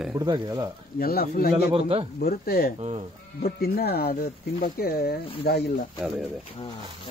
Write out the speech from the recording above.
ಬುಡದಾಗೆ ಎಲ್ಲ ಎಲ್ಲ ಫುಲ್ ಬರುತ್ತೆ, ಬಟ್ ಇನ್ನ ಅದು ತಿಂಬಕ್ಕೆ ಇದಾಗಿಲ್ಲ. ಅದೇ ಅದೇ.